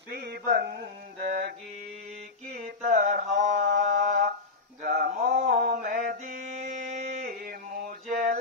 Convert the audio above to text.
भी बंदगी की तरह गमों में दी मुझे।